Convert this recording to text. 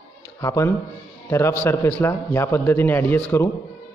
आपण त्या रफ सरफेसला ह्या पद्धतीने ॲडजस्ट करू.